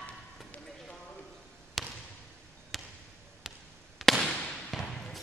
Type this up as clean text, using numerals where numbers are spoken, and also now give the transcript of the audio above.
You gotta make strong moves.